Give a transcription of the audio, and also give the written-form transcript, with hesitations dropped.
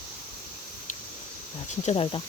야, 진짜 달다.